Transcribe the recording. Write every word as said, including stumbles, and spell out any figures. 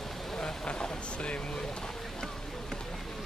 អាហាសេមួយ។